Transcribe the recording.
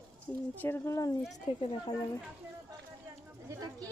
নিচেরগুলো নিচ থেকে দেখা যাবে।